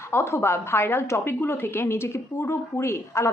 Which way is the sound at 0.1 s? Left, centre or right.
Left.